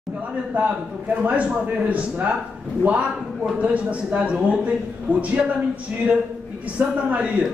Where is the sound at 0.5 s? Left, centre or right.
Right.